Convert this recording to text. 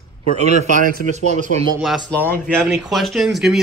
We're owner financing this one. This one won't last long. If you have any questions, give me